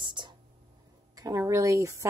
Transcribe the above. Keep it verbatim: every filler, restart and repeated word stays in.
Kind of really fast.